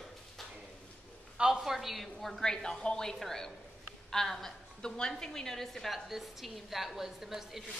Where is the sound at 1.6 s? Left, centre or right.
Centre.